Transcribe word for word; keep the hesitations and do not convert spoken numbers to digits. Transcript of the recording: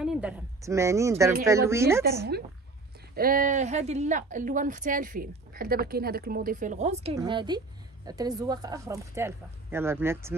ثمانين درهم. ثمانين درهم. فالوينات درهم. آه هذه لا، الألوان مختلفين، بحال دابا كاين هذاك الموديل فيه ال rose، كاين هذه تاني زواقه أخرى مختلفة. يلا البنات.